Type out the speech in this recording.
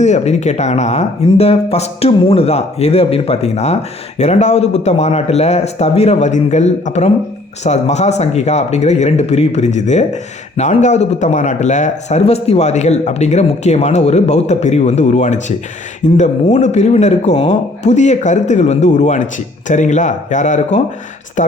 அப்படின்னு கேட்டாங்கன்னா இந்த ஃபஸ்ட்டு 3 தான். எது அப்படின்னு பார்த்தீங்கன்னா இரண்டாவது புத்த மாநாட்டில் ஸ்தவிரவதின்கள், அப்புறம் மகாசங்கிகா அப்படிங்கிற 2 பிரிவு பிரிஞ்சுது. நான்காவது புத்த மாநாட்டில் சர்வஸ்திவாதிகள் அப்படிங்கிற முக்கியமான ஒரு பௌத்த பிரிவு வந்து உருவானுச்சு. இந்த 3 பிரிவினருக்கும் புதிய கருத்துக்கள் வந்து உருவானுச்சு. சரிங்களா? யாராருக்கும்?